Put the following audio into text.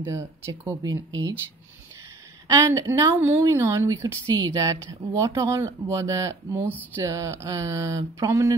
The Jacobean age. And now moving on, we could see that what all were the most prominent